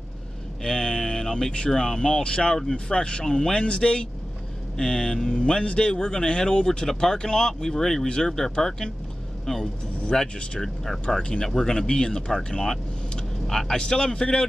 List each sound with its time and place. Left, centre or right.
0.7 s a sound: left
1.7 s speech: centre
10.6 s speech: centre